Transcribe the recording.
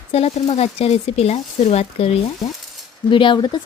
चला तर मग आजच्या रेसिपीला सुरुवात करूया. व्हिडिओ आवडत